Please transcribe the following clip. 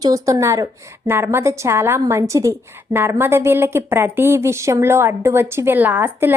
చూస్తున్నారు. నర్మద చాలా మంచిది. నర్మద వీళ్ళకి ప్రతి విషయంలో అడ్డు వచ్చి వీళ్ళ ఆస్తులు.